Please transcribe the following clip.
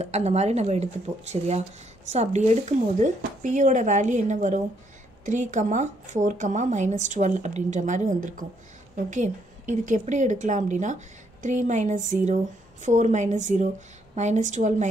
அந்த மாதிரி நம்ம எடுத்துப்போம், சரியா? ஸோ அப்படி எடுக்கும்போது பியோட வேல்யூ என்ன வரும்? 3, 4, -12 அப்படின்ற மாதிரி வந்திருக்கும். ஓகே, இதுக்கு எப்படி எடுக்கலாம் அப்படின்னா 3 -0, 4 -0, -12.